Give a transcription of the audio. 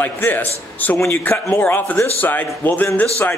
Like this. So when you cut more off of this side, well then this side